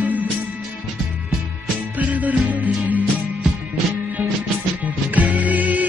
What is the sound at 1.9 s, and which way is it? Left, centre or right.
Music, right.